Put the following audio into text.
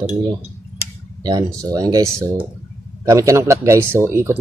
Tornilyo. Yan. So ayan guys. So gamit ka ng flat guys. So ikot.